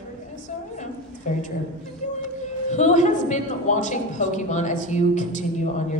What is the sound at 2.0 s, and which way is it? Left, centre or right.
Music, left.